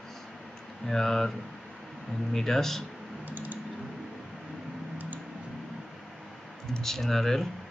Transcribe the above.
Here in Midas general.